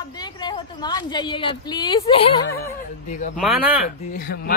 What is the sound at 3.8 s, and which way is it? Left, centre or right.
Speech, left.